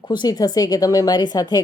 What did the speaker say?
ખુશી થશે કે તમે મારી સાથે.